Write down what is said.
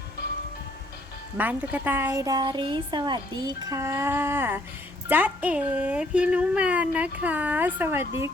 บ้านตุ๊กตาไอดาริสวัสดีค่ะจ๊ะเอ๋พี่นุมานนะคะ สวัสดี